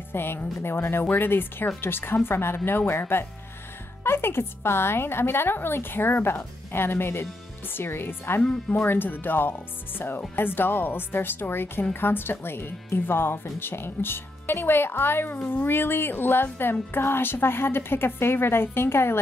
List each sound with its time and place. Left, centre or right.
0.1 s speech: left